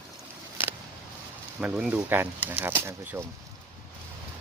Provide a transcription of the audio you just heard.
มาลุ้นดูกันนะครับท่านผู้ชม